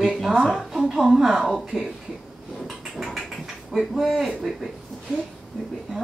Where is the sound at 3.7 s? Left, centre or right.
Centre.